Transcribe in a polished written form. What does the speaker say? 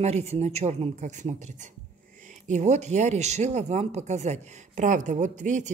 Смотрите, на черном как смотрится. И вот я решила вам показать. Правда, вот видите,